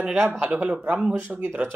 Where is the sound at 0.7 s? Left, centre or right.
Centre.